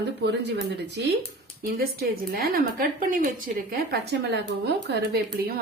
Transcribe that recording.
வந்து பொரிஞ்சு வந்துடுச்சு. இந்த ஸ்டேஜ்ல நம்ம கட் பண்ணி வச்சிருக்க பச்சை மிளகாவும் கருவேப்பிலையும்.